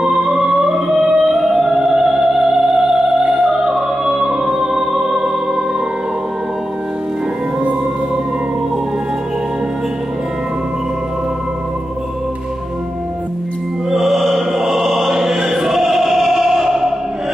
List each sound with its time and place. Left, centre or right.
0.0 s music: right
13.8 s music: centre